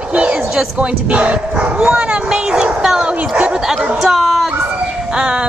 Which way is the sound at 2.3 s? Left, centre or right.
Centre.